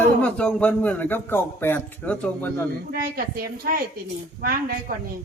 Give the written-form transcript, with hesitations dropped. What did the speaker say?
มาส่งเพิ่นมื้อนั้นกับ 98 มาส่งเพิ่นตอนนี้ ผู้ใดเกษมชัยตินี่ วางได้ก่อนนี่